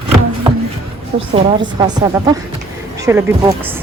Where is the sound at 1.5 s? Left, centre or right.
Centre.